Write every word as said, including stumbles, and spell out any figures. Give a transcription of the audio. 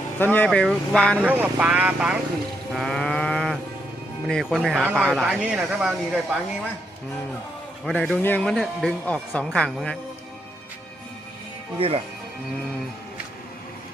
ส่วนใหญ่ไปวาน มันลงละปลาปลามันขึ้น อ่ามันนี่คนไปหาปลาหลาย ปลางี้นะถ้าปลานี่ได้ปลางี้ไหม อืมเอาได้ดวงเงียงมันเนี่ยดึงออกสองข้างมั้งไง นี่เหรอ อืม